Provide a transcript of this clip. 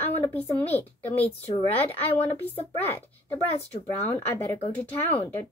I want a piece of meat. The meat's too red. I want a piece of bread. The bread's too brown. I better go to town. The